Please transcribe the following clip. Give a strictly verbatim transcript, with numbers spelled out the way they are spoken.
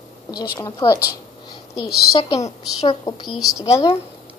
I'm just gonna put the second circle piece together.